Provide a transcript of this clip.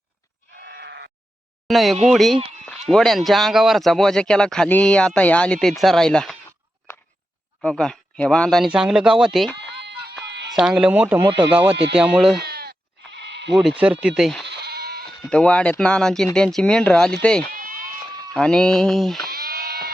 नाही गोडी गोड्यांच्या अंगावरचा बोजा केला खाली. आता हे आली ते चरायला. हो का, हे बांधाने चांगलं गावात आहे, चांगलं मोठं मोठं गावात आहे, त्यामुळं गोडी चरती ते. इथं वाड्यात नानांची आणि त्यांची मेंढरं आली ते आणि.